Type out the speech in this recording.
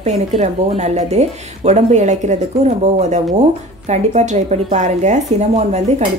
பெயினுக்கு ரொம்பவும் நல்லது. உடம்பு இளைக்கிறதுக்கும் ரொம்பவும் உதவும். கண்டிப்பாக ட்ரை பண்ணி பாருங்கள். சினமோன் வந்து கண்டிப்பாக.